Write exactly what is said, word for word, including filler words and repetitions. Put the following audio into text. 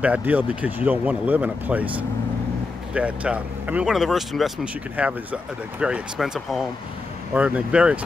Bad deal because you don't want to live in a place that, uh, I mean, one of the worst investments you can have is a, a very expensive home or a very